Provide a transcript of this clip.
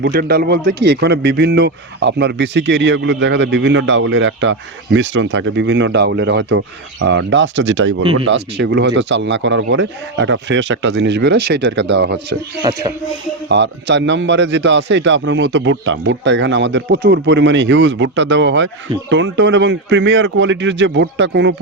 বুটের ডাল বলতে কি, এখানে বিভিন্ন আপনার বেসিক এরিয়াগুলো দেখা যায় বিভিন্ন ডাউলের একটা মিশ্রণ থাকে, বিভিন্ন ডাউলের হয়তো ডাস্ট যেটাই বলবো ডাস্ট, সেগুলো হয়তো চালনা করার পরে একটা ফ্রেশ একটা জিনিস বেরোয়, সেইটাকে দেওয়া হচ্ছে। আচ্ছা। আর 4 নম্বরে যেটা আছে এটা আপনার মূলত ভুট্টা। ভুট্টা এখানে আমাদের প্রচুর পরিমাণে হিউজ ভুট্টা দেওয়া হয়। টোন টোন এবং প্রিমিয়ার কোয়ালিটির যে ভুট্টা কোনো।